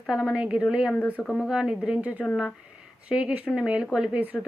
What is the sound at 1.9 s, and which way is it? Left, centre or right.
A woman's voice, right.